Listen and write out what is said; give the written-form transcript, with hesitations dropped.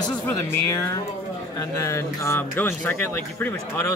This is for the mirror, and then going second, like you pretty much auto